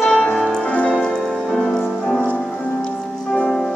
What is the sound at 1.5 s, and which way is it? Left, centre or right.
Music, centre.